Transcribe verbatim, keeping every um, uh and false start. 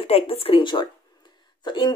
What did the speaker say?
Take the screenshot. So in